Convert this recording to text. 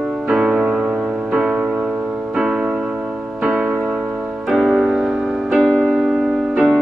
(no speech)